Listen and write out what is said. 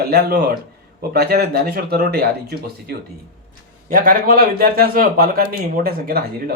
कल्याण लोहट व प्राचार्य ज्ञानेश्वर तरोटे आदींची उपस्थिती होती. या कार्यक्रमाला विद्यार्थ्यांसह पालकांनीही मोठ्या संख्येने हजेरी लावली.